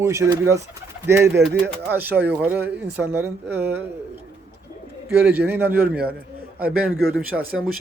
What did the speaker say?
Bu işe de biraz değer verdi. Aşağı yukarı insanların göreceğine inanıyorum yani. Hani benim gördüğüm şahsen bu.